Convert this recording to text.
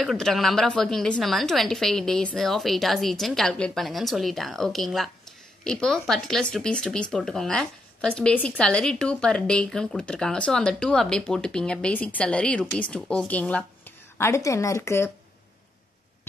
கொடுத்துட்டாங்க. Number of working days நம்ம 25 days of 8 hours ஈச்னு calculate பண்ணுங்கன்னு சொல்லிட்டாங்க. ஓகேங்களா? இப்போது particulars rupees rupees போட்டுக்கோங்க. First basic salary 2 per டேக்குன்னு கொடுத்துருக்காங்க. ஸோ அந்த 2 அப்படியே போட்டுப்பீங்க. பேசிக் சேலரி ₹2. ஓகேங்களா? அடுத்து என்ன இருக்குது?